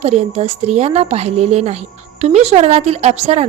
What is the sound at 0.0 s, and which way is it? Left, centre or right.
A woman's voice, right.